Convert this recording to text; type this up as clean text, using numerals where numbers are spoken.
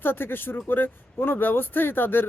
থেকে শুরু করে কোনো ব্যবস্থাই তাদের।